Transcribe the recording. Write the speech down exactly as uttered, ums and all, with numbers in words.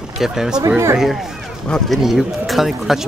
Get famous right here. Wow, Jenny, you kind of crush.